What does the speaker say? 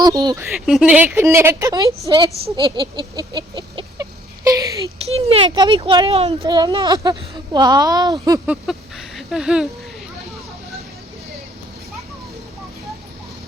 নেকামি শেষ নেই। কি ন্যাকামি করে অন্তরা না, ওয়াও।